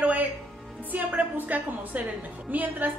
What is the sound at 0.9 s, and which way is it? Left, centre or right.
A woman's voice, right.